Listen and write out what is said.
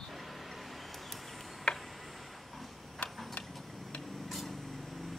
(no speech)